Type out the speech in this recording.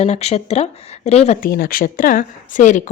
ನಕ್ಷತ್ರ, ರೇವತಿ ನಕ್ಷತ್ರ.